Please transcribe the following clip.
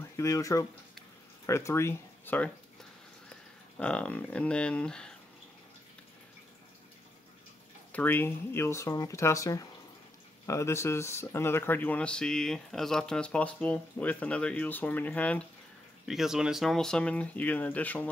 Heliotrope, or 3, sorry. And then 3 Evilswarm Catastor. This is another card you want to see as often as possible with another Evilswarm in your hand, because when it's normal summoned, you get an additional